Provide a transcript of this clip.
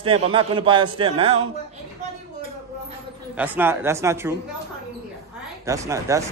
Stamp. I'm not going to buy a stamp now. Anybody will have a transaction. That's not true. Welcome in here, all right? That's not.